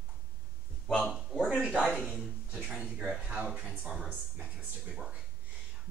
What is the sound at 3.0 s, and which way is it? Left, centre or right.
Speech, centre.